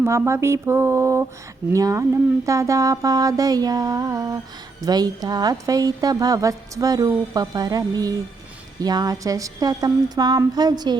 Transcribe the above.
మమ విభో జ్ఞానం తదాపాదయ. ద్వైతాద్వైత భవత్స్వరూప పరమే యాచష్టతం త్వాం భజే.